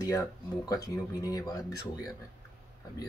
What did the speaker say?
दिया। मोकाचीनो पीने के बाद भी सो गया मैं। अब ये।